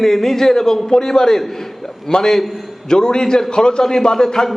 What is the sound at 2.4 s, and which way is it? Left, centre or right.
Speech, centre.